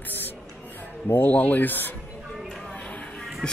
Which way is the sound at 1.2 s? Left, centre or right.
Left.